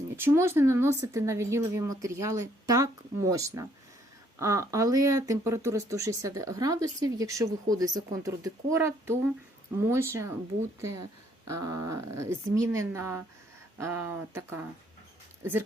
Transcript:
Чи можна наносити на вінілові матеріали? Так, можна. Але температура 160 градусів, якщо виходить за контур декора, то може бути змінена така.